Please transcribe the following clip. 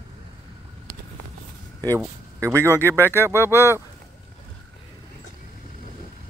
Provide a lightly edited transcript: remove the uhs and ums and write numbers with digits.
Are we gonna get back up, up, up?